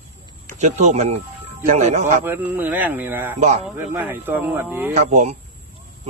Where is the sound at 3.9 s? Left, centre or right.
Centre.